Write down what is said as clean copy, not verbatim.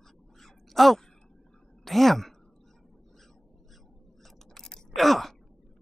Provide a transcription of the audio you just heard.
Oh! Damn. Ugh.